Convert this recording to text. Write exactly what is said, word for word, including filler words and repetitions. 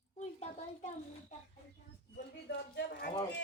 উল্টা পাল্টা উল্টা পাল্টা। বলবি দরজা ভাঙছে।